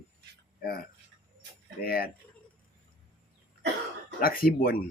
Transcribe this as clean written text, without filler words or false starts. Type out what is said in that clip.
8 หลัก 10 บน